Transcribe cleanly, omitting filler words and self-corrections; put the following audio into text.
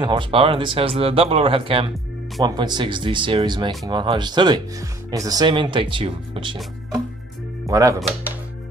Horsepower, and this has the double overhead cam 1.6 D series making 130. It's the same intake tube, which, you know, whatever, but.